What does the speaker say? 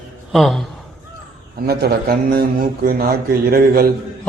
அன்னத்தோட கண்ணு, மூக்கு, நாக்கு, இறகுகள்.